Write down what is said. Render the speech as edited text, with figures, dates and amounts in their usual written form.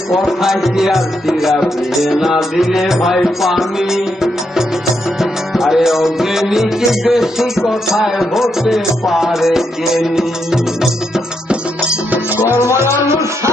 কথায় কি আর চিরা ফিরে না দিলে ভাই পানি। আরে অজ্ঞানী কি বেশি কথায় হতে পারে জ্ঞানী? কর্মানুসারে।